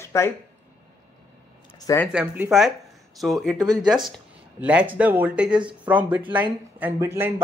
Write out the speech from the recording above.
Type sense amplifier. So it will just latch the voltages from bitline and bitline.